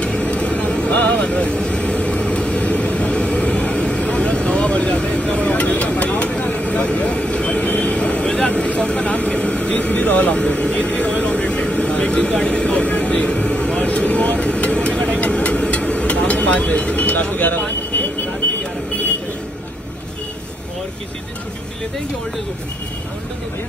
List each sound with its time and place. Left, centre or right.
0.0 s vehicle: left